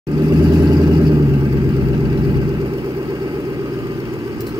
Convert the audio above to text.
(no speech)